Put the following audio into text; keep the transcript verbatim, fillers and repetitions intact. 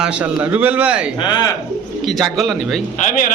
মাশাআল্লাহ। রুবেল ভাই, হ্যাঁ। কি জাগ গলা নি ভাই? আমি।